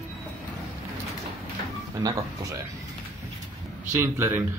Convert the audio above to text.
Mennään kakkoseen. Schindlerin.